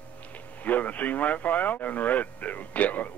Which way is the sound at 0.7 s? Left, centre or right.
Left.